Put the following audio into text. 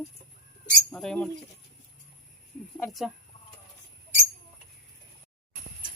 നിറയെ മുറിച്ചു. അടച്ചോ.